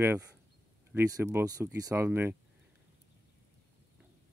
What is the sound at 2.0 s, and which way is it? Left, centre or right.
Speech, right.